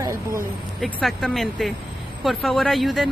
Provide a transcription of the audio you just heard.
El bullying. Exactamente. Por favor, ayúdenos.